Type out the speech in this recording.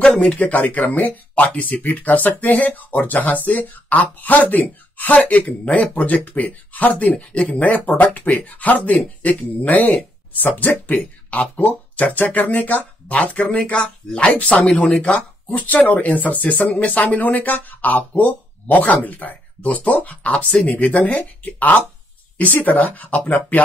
Google meet के कार्यक्रम में पार्टिसिपेट कर सकते हैं और जहां से आप हर दिन हर एक नए प्रोजेक्ट पे, हर दिन एक नए प्रोडक्ट पे, हर दिन एक नए सब्जेक्ट पे आपको चर्चा करने का, बात करने का, लाइव शामिल होने का, क्वेश्चन और आंसर सेशन में शामिल होने का आपको मौका मिलता है। दोस्तों, आपसे निवेदन है कि आप इसी तरह अपना प्यार।